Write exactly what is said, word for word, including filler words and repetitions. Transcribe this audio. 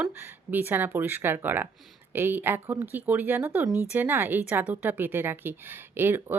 বিছানা পরিষ্কার করা। এই এখন কি করি জানো তো, নিচে না এই চাদরটা পেতে রাখি। এর।